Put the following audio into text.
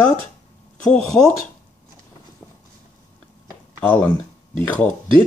Dat voor God? Allen die God dit